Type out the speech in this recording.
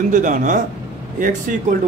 இருந்துதானா X equal to.